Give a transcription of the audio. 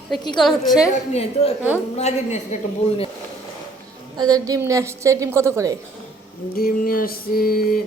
কি করা হচ্ছে? আচ্ছা, ডিম নিয়ে আসছে। ডিম কত করে? ডিম নিয়ে আসছি।